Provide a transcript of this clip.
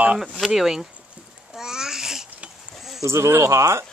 I'm videoing. Was it a little hot?